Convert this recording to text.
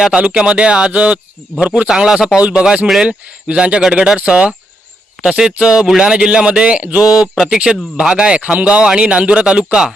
या तालुक्यामध्ये आज भरपूर चांगला असा पाऊस बघायला मिळेल विजांच्या गडगडाटसह. तसेच बुलढाणा जिल्ह्यामध्ये जो प्रतीक्षित भाग आहे खामगाव आणि नांदुरा तालुका.